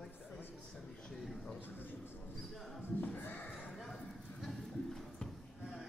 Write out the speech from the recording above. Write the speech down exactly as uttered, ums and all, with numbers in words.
I like the semi-shade color.